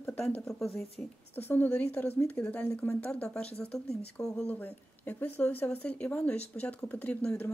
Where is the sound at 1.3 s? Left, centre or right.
Left; by 4.5 s centre.